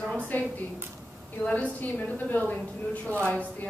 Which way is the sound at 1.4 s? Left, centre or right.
Left.